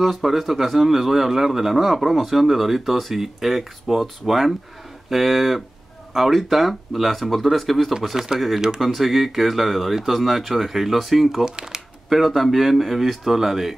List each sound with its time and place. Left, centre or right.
0.0 s a man's voice: centre
7.9 s speech: centre
8.8 s a man's voice: centre
11.4 s speech: centre
12.1 s a man's voice: centre